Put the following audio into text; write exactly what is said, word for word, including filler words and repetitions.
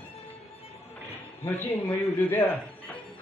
Но тень мою любя,